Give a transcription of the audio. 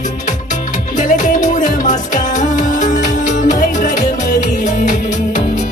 De le tremură masca, măi, dragă Mărine.